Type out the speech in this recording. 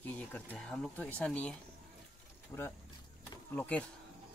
ये करते हैं। हम लोग तो ऐसा नहीं है, पूरा लोकल।